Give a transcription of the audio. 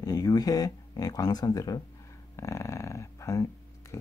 유해 광선들을